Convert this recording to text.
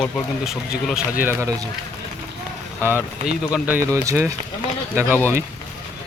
পরপর কিন্তু সবজিগুলো সাজিয়ে রাখা রয়েছে। আর এই দোকানটাই রয়েছে, দেখাবো আমি।